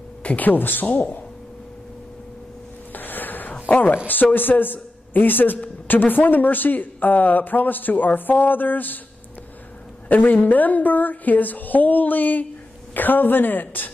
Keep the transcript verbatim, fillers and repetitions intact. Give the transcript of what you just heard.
Can kill the soul. All right, so it says, he says, to perform the mercy uh, promised to our fathers and remember his holy covenant.